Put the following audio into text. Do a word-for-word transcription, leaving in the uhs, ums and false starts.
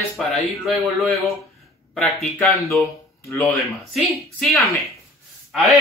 Para ir luego, luego practicando lo demás. ¿Sí? Síganme. A ver.